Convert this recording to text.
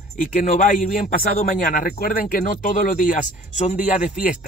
Y que nos va a ir bien pasado mañana. Recuerden que no todos los días son días de fiesta.